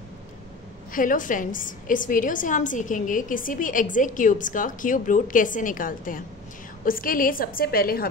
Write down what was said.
Hello friends, इस video से हम सीखेंगे किसी भी एग्जैक्ट क्यूब्स का क्यूब रूट कैसे निकालते हैं। उसके लिए सबसे पहले।